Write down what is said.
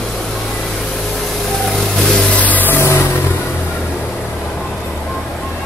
(no speech)